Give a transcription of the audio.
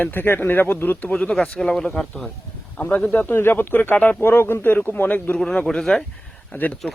থেকে একটা নিরাপদ দূরত্ব পর্যন্ত গাছপালাগুলো কাটতে হয়। আমরা কিন্তু এত নিরাপদ করে কাটার পরেও কিন্তু এরকম অনেক দুর্ঘটনা ঘটে যায়, যে চোখ।